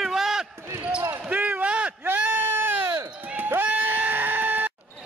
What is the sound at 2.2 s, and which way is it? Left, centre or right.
Sheep, right.